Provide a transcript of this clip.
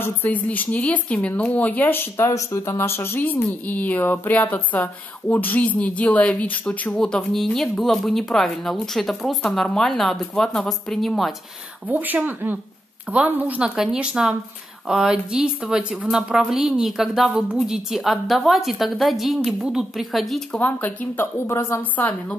Кажутся излишне резкими, но я считаю, что это наша жизнь, и прятаться от жизни, делая вид, что чего-то в ней нет, было бы неправильно. Лучше это просто нормально, адекватно воспринимать. В общем, вам нужно, конечно, действовать в направлении, когда вы будете отдавать, и тогда деньги будут приходить к вам каким-то образом сами. Но